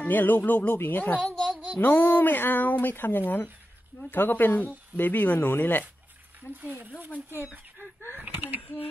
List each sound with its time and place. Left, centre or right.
0.0 s speech: left
6.6 s speech: right
8.1 s a sound: right